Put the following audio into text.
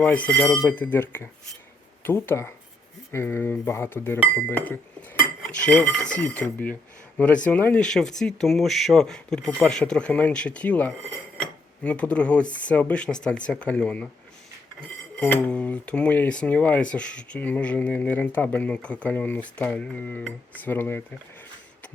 Де робити дирки. Тут багато дирок робити. Чи в цій трубі. Ну, раціональніше в цій, тому що тут, по-перше, трохи менше тіла. Ну, по-друге, ось це обична сталь, це кальона. Тому я і сумніваюся, що може не рентабельно кальону сталь сверлити.